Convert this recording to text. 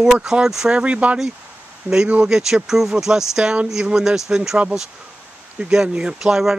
Work hard for everybody. Maybe we'll get you approved with less down, even when there's been troubles. Again, you can apply right.